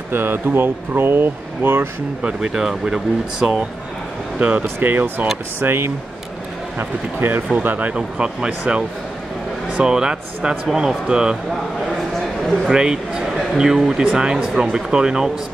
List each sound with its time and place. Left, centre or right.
0.1 s speech: right
2.4 s speech: centre
4.4 s speech: right
4.8 s speech: right
7.6 s speech: right
12.6 s speech: centre